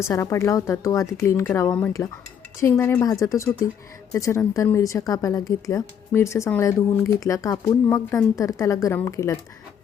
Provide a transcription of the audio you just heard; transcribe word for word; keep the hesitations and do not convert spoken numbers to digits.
पसारा पडला होता, तो आधी क्लीन करावा म्हटलं. शेंगदाणे भाजतच होती. त्याच्यानंतर मिरच्या कापायला घेतल्या. मिरच्या चांगल्या धुवून घेतल्या, कापून, मग नंतर त्याला गरम केलं.